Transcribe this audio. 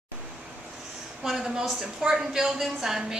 One of the most important buildings on Main